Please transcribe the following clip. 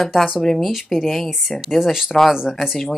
Comentar sobre a minha experiência desastrosa, aí vocês vão